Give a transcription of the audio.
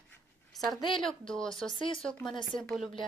сардельок, до сосисок. Мене син полюбляє.